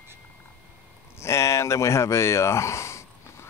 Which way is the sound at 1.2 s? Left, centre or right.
Left.